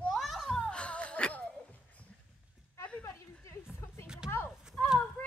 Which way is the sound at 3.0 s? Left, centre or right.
Left.